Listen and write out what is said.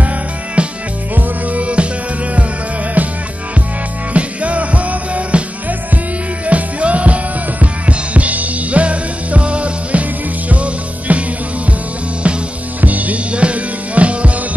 Forró szerelmek, hidd el, haver, ez így lesz jó. Velünk tart végig sok fiú, mindegyik.